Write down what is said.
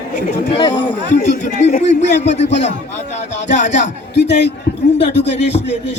শুন, শুন, শুন, শুন, মুই একবার দেখবা যাও। আচ্ছা, আচ্ছা। যা, যা, তুই তাই রুমটা ঢুকে রেস্ট লে, রেস্ট।